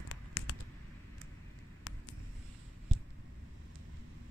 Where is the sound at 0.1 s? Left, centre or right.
Left.